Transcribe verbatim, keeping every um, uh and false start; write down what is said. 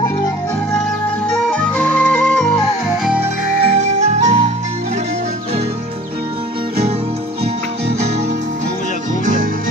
घूम जा घूम जा।